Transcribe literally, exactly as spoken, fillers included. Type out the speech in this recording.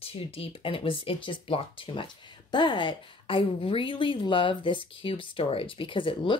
too deep and it was, it just blocked too much. But I really love this cube storage because it looks